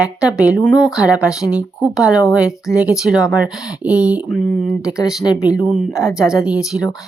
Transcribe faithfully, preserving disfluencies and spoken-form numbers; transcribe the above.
একটা বেলুনও খারাপ আসেনি, খুব ভালো হয়ে লেগেছিলো আমার এই ডেকোরেশনের বেলুন আর যা যা দিয়েছিল।